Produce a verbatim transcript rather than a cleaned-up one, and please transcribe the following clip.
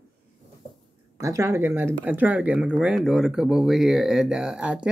I try to get my I try to get my granddaughter to come over here, and uh, I tell.